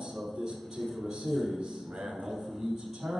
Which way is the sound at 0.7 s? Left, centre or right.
Centre.